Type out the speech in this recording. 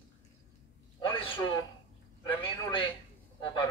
Oni su preminuli oba.